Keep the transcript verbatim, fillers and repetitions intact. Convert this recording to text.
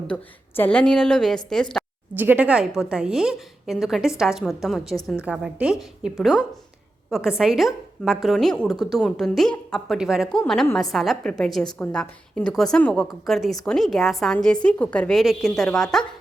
చల్ల నీళ్ళలో వేస్తే జిగటగా అయిపోతాయి, ఎందుకంటే స్టార్చ్ మొత్తం వచ్చేస్తుంది కాబట్టి. ఇప్పుడు ఒక సైడ్ మక్రోని ఉడుకుతూ ఉంటుంది. అప్పటి వరకు మనం మసాలా ప్రిపేర్ చేసుకుందాం. ఇందుకోసం ఒక కుక్కర్ తీసుకొని గ్యాస్ ఆన్ చేసి కుక్కర్ వేడెక్కిన తర్వాత.